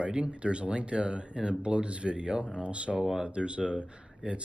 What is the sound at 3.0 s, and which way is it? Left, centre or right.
Speech, centre.